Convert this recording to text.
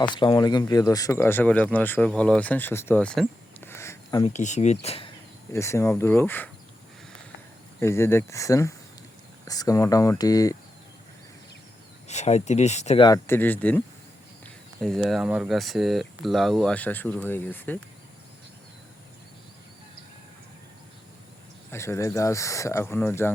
আসসালামু আলাইকুম প্রিয় দর্শক, আশা করি আপনারা সবাই ভালো আছেন, সুস্থ আছেন। আমি কৃষিবিদ SM Abdur Rauf. এই যে দেখতেছেন, আজকে মোটামুটি 37 থেকে 38 দিন এই যে আমার গাছে লাউ আসা শুরু হয়ে গেছে। আসলে গাছ এখনও।